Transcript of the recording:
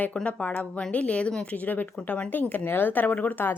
లేకుండా పాడవ్వండి. లేదు మేము ఫ్రిడ్జ్లో పెట్టుకుంటామంటే ఇంకా నెలల తరబడి కూడా తాజా.